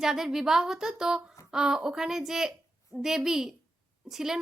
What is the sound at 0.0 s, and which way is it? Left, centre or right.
A woman's voice, centre.